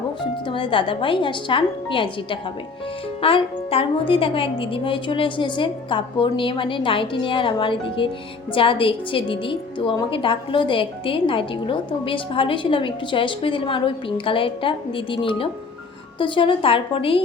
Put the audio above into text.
শুধু তোমাদের দাদাভাই আর শান পেঁয়াজিটা খাবে। আর তার মধ্যেই দেখো এক দিদিভাই চলে এসেছে কাপড় নিয়ে, মানে নাইটি নিয়ে। আর আমার এদিকে যা দেখছে দিদি, তো আমাকে ডাকলো দেখতে নাইটিগুলো, তো বেশ ভালোই ছিল। আমি একটু চয়েস করে দিলাম, আর ওই পিঙ্ক কালারেরটা দিদি নিল। তো চলো তারপরেই।